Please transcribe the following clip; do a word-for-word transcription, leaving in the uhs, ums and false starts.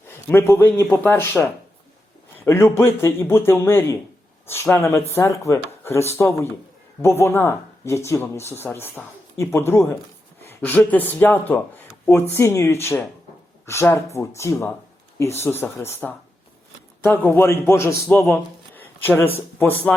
Ми повинні, по-перше, любити і бути в мирі з членами Церкви Христової, бо вона є тілом Ісуса Христа. І по-друге, жити свято, оцінюючи жертву тіла Ісуса Христа. Так говорить Боже Слово через послання.